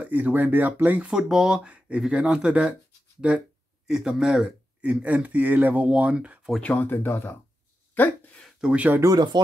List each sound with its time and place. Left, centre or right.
0.0 s speech: right
1.1 s speech: centre
3.2 s a sound: centre
3.9 s speech: centre; by 5.9 s right
5.9 s speech: centre
6.6 s speech: left
7.9 s a sound: left
8.7 s speech: right